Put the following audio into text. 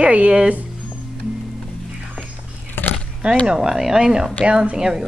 There he is. I know, Wally, I know. Balancing everywhere.